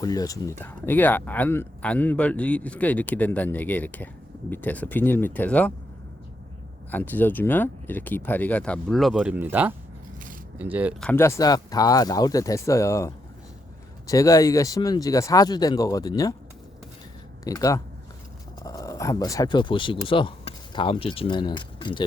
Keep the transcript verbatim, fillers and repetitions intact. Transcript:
올려줍니다. 이게 안, 안 벌, 그러니까 이렇게 된다는 얘기예요. 이렇게 밑에서, 비닐 밑에서 안 찢어주면 이렇게 이파리가 다 물러버립니다. 이제 감자싹 다 나올 때 됐어요. 제가 이거 심은 지가 사 주 된 거거든요. 그러니까 어, 한번 살펴보시고서 다음 주쯤에는 이제.